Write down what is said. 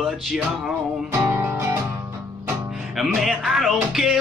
But your own. And man, I don't care.